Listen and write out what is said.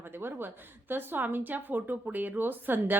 बरोबर. तर स्वामींच्या फोटो पुढे रोज संध्या.